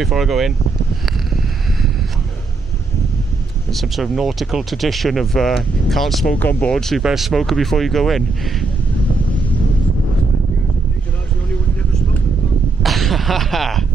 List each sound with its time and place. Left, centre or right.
0.0 s speech: centre
3.7 s speech: centre
12.8 s a sound: centre